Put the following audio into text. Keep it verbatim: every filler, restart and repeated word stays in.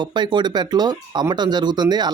ముప్పై కోడి పెట్టలు అమ్మటం జరుగుతుంది.